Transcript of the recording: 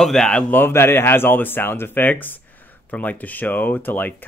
Love that. I love that it has all the sound effects from like the show to like